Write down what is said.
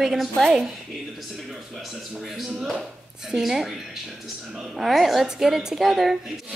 We gonna play? In the Pacific Northwest, that's where we have some of the Seen it? Action at this time. All right, let's get it together.